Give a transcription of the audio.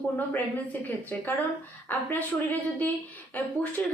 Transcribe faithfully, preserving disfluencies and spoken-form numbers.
প্রেগনেন্সির ক্ষেত্রে, কারণ আপনার শরীরে যদি পুষ্টির